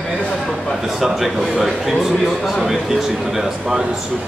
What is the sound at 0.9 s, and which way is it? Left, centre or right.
Speech, centre.